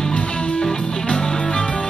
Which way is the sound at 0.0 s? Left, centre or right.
Left.